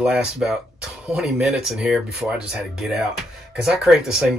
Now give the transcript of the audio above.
Last about 20 minutes in here before I just had to get out, because I cranked this thing.